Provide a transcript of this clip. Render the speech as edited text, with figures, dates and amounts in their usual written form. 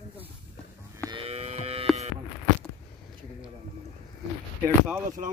سیٹھ صاحب، السلام۔